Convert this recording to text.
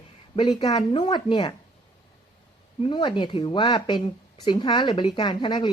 บริการนวดเนี่ย นวดเนี่ยถือว่าเป็นสินค้าหรือบริการคะนักเรียน